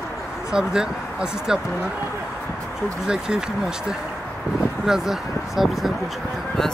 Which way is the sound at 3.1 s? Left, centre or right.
Centre.